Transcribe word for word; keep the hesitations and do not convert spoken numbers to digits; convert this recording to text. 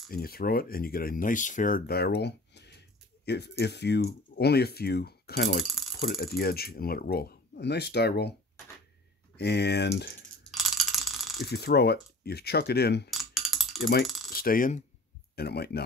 And you throw it and you get a nice fair die roll. If, if you, only if you kind of like put it at the edge and let it roll. A nice die roll. And if you throw it, you chuck it in, it might stay in and it might not.